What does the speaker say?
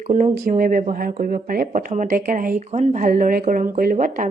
যিকোনো ঘিউৱে ব্যৱহাৰ কৰিব পাৰে। প্ৰথমতে কেৰাহীখন ভালদৰে গৰম কৰি ল'ব। তাৰ।